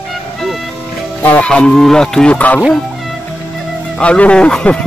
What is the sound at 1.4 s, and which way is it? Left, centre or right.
Speech, centre.